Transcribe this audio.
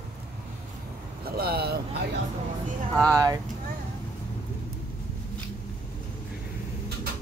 Hello. How y'all doing? Hi.